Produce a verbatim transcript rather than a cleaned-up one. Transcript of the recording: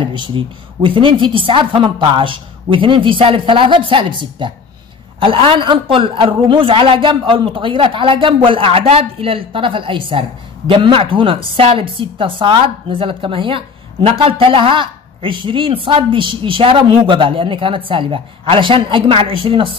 عشرين، واثنين في تسعة بثمانية عشر، واثنين في سالب ثلاثة بسالب ستة. الآن أنقل الرموز على جنب أو المتغيرات على جنب والأعداد إلى الطرف الأيسر. جمعت هنا سالب ستة صاد نزلت كما هي، نقلت لها عشرين صاد بإشارة موجبة لأن كانت سالبة علشان أجمع العشرين.